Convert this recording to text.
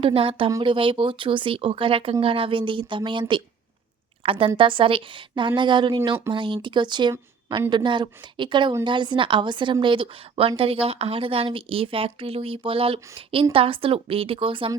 అంటున్న తమ్ముడి వైపు చూసి ఒక రకంగా నవ్వింది దమయంతి. అదంతా సరే, నాన్నగారు నిన్ను మన ఇంటికి వచ్చేమంటున్నారు. ఇక్కడ ఉండాల్సిన అవసరం లేదు. ఒంటరిగా ఆడదానివి, ఈ ఫ్యాక్టరీలు, ఈ పొలాలు, ఇంత ఆస్తులు, వీటి కోసం.